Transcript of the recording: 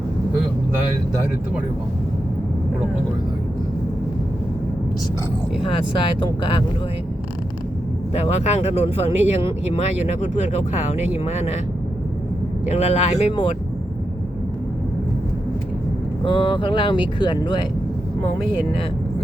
Jo, men der ute var det jo vann. Glomma går jo der ute. มีหาดทรายตรงกลางด้วย แต่ว่าข้างถนนฝั่งนี้ยังหิมะอยู่นะเพื่อนๆขาวๆเนี่ยหิมะนะ ยังละลายไม่หมด อ๋อ ข้างล่างมีเขื่อนด้วย มองไม่เห็นนะ